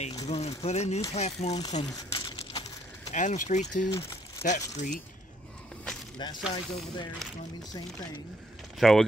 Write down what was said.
We're going to put a new platform from Adams Street to that street. That side's over there, it's going to be the same thing. So we're